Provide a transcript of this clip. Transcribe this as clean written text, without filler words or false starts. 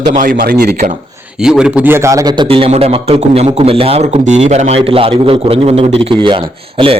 നിർബന്ധമായും അറിഞ്ഞിരിക്കണം. ഈ ഒരു പുതിയ കാലഘട്ടത്തിൽ നമ്മുടെ മക്കൾക്കും നമുക്കും എല്ലാവർക്കും ദീനീപരമായിട്ടുള്ള അറിവുകൾ കുറഞ്ഞു വന്നുകൊണ്ടിരിക്കുകയാണ്, അല്ലെ?